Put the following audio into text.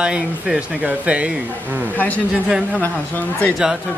Fish 那个飞鱼，开心今天他们好像这家特。